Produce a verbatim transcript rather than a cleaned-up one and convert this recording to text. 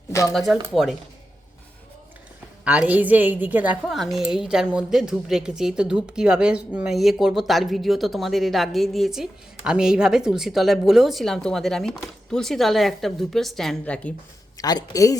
গঙ্গা জল পরে। আর এই যে এই দিকে দেখো, আমি এইটার মধ্যে ধূপ রেখেছি। এই তো ধূপ কীভাবে ইয়ে করব তার ভিডিও তো তোমাদের এর আগেই দিয়েছি। আমি এইভাবে তুলসী তলায় বলেও ছিলাম তোমাদের, আমি তুলসী তলায় একটা ধূপের স্ট্যান্ড রাখি। আর এই।